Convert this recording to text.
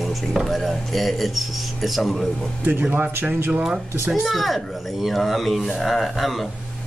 But it's unbelievable. Did your life change a lot since? Not really. You know, I mean, I'm a.